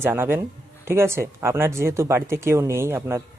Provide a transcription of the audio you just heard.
জানাবেন, ঠিক আছে? আপনার যেহেতু বাড়িতে কেউ নেই, আপনার।